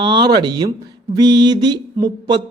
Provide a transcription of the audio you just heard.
6 അടിയും വീതി 30.